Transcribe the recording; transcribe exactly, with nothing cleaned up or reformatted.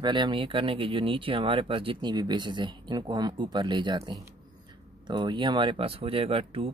पहले हम ये करने के जो नीचे हमारे पास जितनी भी बेसिस है, इनको हम ऊपर ले जाते हैं। तो ये हमारे पास हो जाएगा टू।